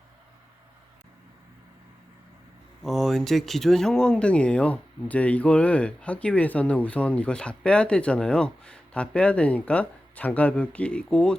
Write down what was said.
이제 기존 형광등이에요. 이제 이걸 하기 위해서는 우선 이걸 다 빼야 되잖아요. 다 빼야 되니까 장갑을 끼고.